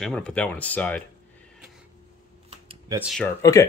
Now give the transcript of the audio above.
I'm going to put that one aside. That's sharp. Okay.